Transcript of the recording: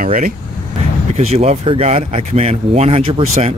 Ready? Because you love her, God, I command 100%